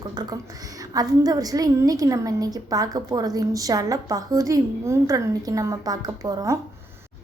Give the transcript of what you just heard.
இருக்கோம். அந்த வரிசையில் இன்றைக்கி நம்ம பார்க்க போகிறது இன்ஷா அல்லாஹ் பகுதி 3 இன்றைக்கி நம்ம பார்க்க போகிறோம்.